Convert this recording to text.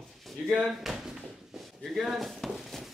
You're good. You're good.